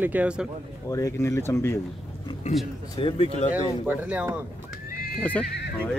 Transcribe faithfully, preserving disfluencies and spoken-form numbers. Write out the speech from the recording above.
लेके आए हो सर? और एक नीली चंबी है जी। सेब भी खिलाते हैं। क्या सर? हाँ।